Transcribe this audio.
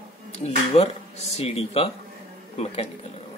Lever CD का mechanical.